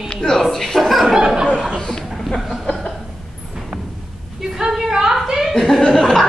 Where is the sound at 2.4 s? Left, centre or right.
Centre.